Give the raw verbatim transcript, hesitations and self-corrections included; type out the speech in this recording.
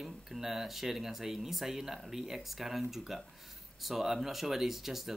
Kena share dengan saya ini, saya nak react sekarang juga. So I'm not sure whether it's just the